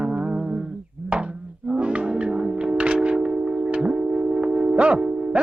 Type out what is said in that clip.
ஓ.